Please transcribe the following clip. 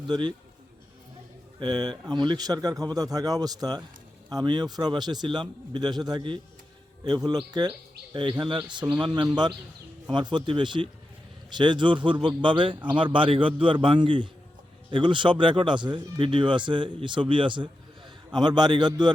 ধরি আওয়ামী লীগ সরকার ক্ষমতা থাকা অবস্থায় আমিও প্রবাসে ছিলাম, বিদেশে থাকি। এ উপলক্ষে এখানের সলমান মেম্বার আমার প্রতিবেশী, সে জোরপূর্বকভাবে আমার বাড়িঘর দুয়ার ভাঙ্গি, এগুলো সব রেকর্ড আছে, ভিডিও আছে, ছবি আছে। আমার বাড়িঘর দুয়ার।